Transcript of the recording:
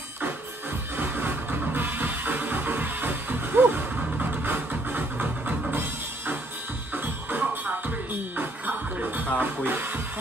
かっこいい。